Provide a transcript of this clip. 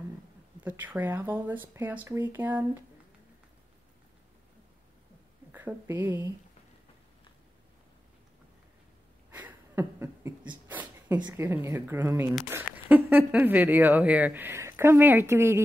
The travel this past weekend? It could be. He's giving you a grooming video here. Come here, sweetie.